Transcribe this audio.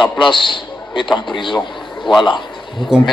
Place est en prison. Voilà. Vous comprenez?